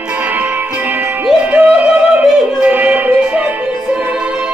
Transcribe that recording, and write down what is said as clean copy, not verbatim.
Ніхто голубиною не пришатниця.